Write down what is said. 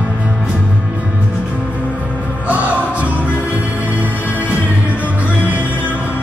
Oh, to be the cream.